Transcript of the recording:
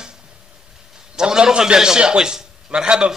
Tsaparo hambia ntambo kwezi. Marahaba.